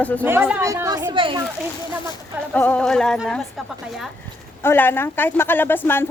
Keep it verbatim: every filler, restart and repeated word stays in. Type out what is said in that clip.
Susunod. Wala na, hindi na, hindi na makakalabas ito. Oo, wala na. Makalabas ka pa kaya? Wala na. Kahit makalabas man.